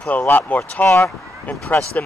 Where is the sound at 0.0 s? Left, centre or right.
Left.